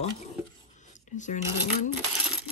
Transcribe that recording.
Is there another one?